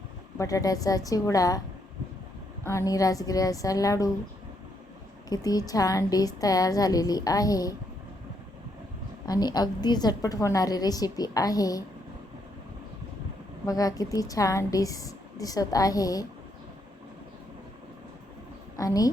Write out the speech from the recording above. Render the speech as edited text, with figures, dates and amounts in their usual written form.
बटाट्याचा चिवडा आणि राजगिऱ्याचा लाडू. किती छान डिश तयार झालेली आहे आणि अगदी झटपट होणारी रेसिपी आहे. बघा किती छान डिश दिसत आहे आणि.